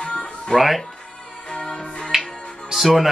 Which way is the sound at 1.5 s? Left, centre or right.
Left.